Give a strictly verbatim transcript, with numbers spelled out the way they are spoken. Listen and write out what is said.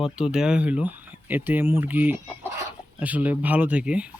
তো দেওয়া হলো, এতে মুরগি আসলে ভালো থাকে।